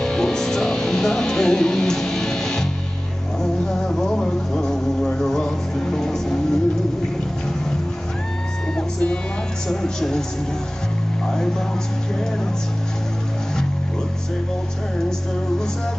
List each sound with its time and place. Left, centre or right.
0.0 s music: centre
3.8 s music: centre
8.7 s music: centre
9.7 s speech: centre
11.2 s speech: centre